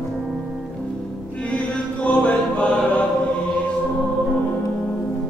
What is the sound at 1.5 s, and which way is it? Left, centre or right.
Chant, centre.